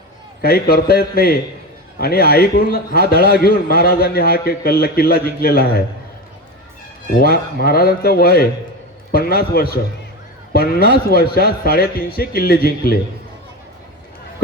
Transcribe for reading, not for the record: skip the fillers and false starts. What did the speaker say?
काही करता येत नाही आणि आईकडून हा धडा घेऊन महाराजांनी हा किल्ला जिंकलेला आहे. महाराजांचं वय 50 वर्ष, 50 वर्षात 350 किल्ले जिंकले.